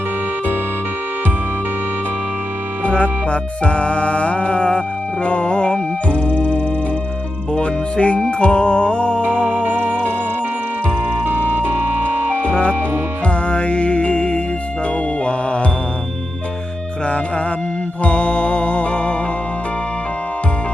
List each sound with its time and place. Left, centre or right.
2.8 s music: left
9.3 s music: right
11.3 s music: right
12.4 s music: left
18.0 s music: left